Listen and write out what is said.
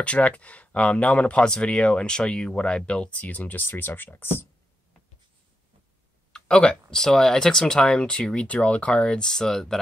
Deck. Now I'm going to pause the video and show you what I built using just 3 structure decks. Okay, so I took some time to read through all the cards so that